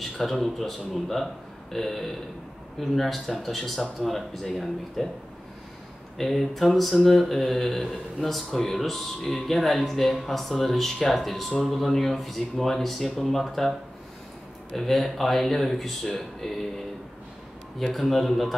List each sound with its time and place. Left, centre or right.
0.2 s speech: centre
6.1 s speech: centre
14.8 s speech: centre
17.9 s speech: centre